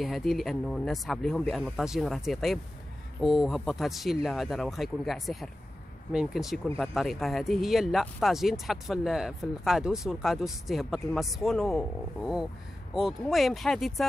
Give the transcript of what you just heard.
هذه لأنه الناس حاب لهم بان الطاجين راه تيطيب وهبط هذا الشيء. لا، هذا راه واخا يكون كاع سحر ما يمكنش يكون بهذه الطريقة هذه. هي لا، الطاجين تحط في القادوس والقادوس تيهبط الماء السخون والمهم حادثه.